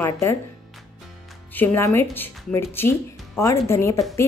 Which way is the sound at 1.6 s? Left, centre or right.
Centre.